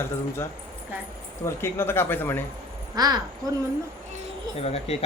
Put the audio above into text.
झाला तुमचा? काय? तुम्हाला केक नव्हता कापायचा म्हणे. हा, कोण म्हणलं? हे बघा, केक.